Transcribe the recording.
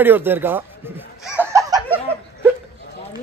ஒருத்தன் இருக்கான்.